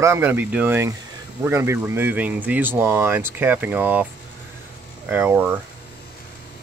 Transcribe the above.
What I'm going to be doing, we're going to be removing these lines, capping off our